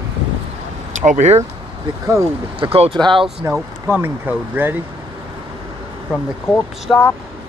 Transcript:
Over here? The code. The code to the house? No, plumbing code. Ready? From the corp stop.